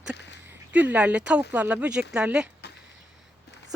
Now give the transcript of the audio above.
Güllerle, tavuklarla, böceklerle.